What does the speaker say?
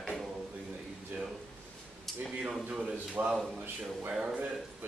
Natural thing that you do. Maybe you don't do it as well unless you're aware of it, but.